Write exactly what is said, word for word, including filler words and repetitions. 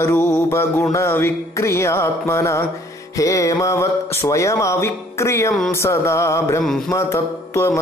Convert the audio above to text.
രൂപഗുണവിക്രിയാത്മന ഹേമവത് സ്വയമവിക്രിയം സദാ ബ്രഹ്മതത്വമ.